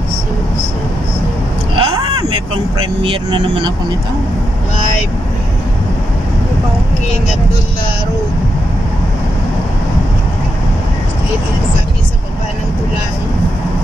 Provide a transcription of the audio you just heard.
Ah, may pang premiere na naman ako nito. Live. King Abdullah Road. Dito po kami sa baba ng tulay.